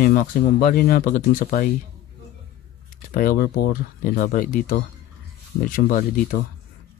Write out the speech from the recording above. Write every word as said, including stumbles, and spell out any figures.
Yung maximum value na pagdating sa pi. Sa pi over four. Then babalik dito. Meron yung value dito.